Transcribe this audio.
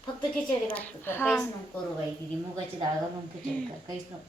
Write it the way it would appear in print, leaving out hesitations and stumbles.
फक्त खिचडी भात कर, काहीच नको करू बाई. तिने मुगाची डाळ घालून खिचडी कर, काहीच नको.